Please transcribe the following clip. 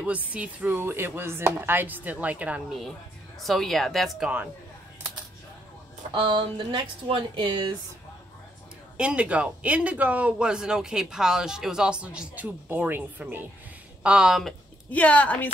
It was see-through. It was, and I just didn't like it on me. So yeah, that's gone. The next one is Indigo. Indigo was an okay polish. It was also just too boring for me. Yeah, I mean,